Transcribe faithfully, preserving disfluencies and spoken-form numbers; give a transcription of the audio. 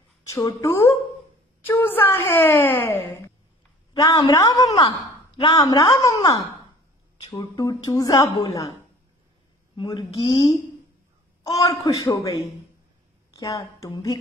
छोटू चूजा है। राम राम अम्मा, राम राम अम्मा, छोटू चूजा बोला। मुर्गी और खुश हो गई। क्या तुम भी?